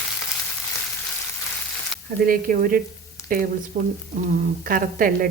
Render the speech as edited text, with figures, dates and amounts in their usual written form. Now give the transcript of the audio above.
അതിലേക്ക് 1 table spoon കറുത്ത എള്ള്.